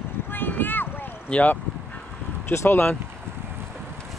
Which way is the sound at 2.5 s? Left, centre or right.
Left.